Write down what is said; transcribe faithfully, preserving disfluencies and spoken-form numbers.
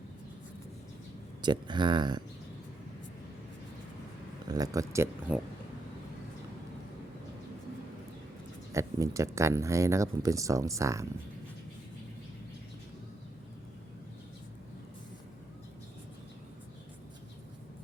เจ็ดห้า และก็เจ็ดหก แอดมินจะกันให้นะครับผมเป็นสองสาม